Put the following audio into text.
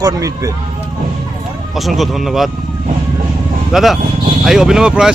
মিটবে। অসংখ্য ধন্যবাদ দাদা, এই অভিনব প্রয়াস।